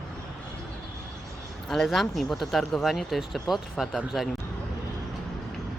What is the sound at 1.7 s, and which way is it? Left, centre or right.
Speech, centre.